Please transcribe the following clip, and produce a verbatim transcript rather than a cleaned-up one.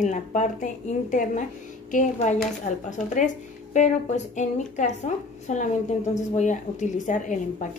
En la parte interna que vayas al paso tres, pero pues en mi caso solamente entonces voy a utilizar el empaque.